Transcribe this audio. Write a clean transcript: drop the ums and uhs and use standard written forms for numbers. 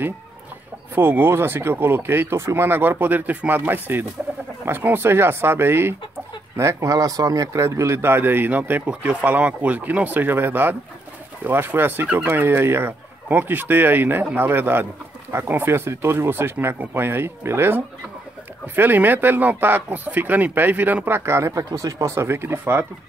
Fogoso, assim que eu coloquei. Tô filmando agora, poderia ter filmado mais cedo. Mas como vocês já sabem aí, né, com relação à minha credibilidade aí, não tem por que eu falar uma coisa que não seja verdade. Eu acho que foi assim que eu ganhei aí, conquistei aí, né, na verdade, a confiança de todos vocês que me acompanham aí, beleza? Infelizmente ele não tá ficando em pé e virando pra cá, né, pra que vocês possam ver que de fato.